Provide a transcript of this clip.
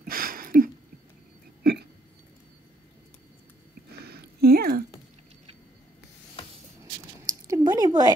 Yeah. The bunny butt.